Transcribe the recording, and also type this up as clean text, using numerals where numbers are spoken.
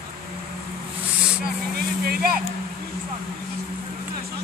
Beyler.